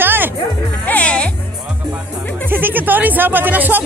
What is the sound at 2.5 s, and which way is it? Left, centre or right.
A woman's voice, right.